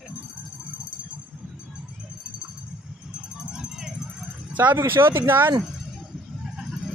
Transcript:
Sabi ko sa'yo, tignan.